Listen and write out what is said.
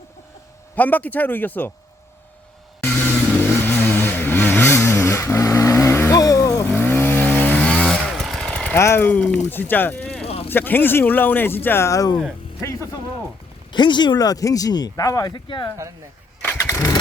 반바퀴 차이로 이겼어. 아유, 진짜 갱신이 올라오네 진짜. 아유. 쟤 있었어 뭐. 갱신이 올라와, 갱신이. 나와 이 새끼야. 잘했네.